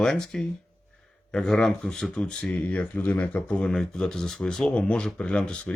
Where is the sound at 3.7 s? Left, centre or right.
Centre.